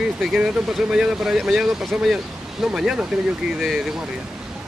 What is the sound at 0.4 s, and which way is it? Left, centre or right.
Speech, centre.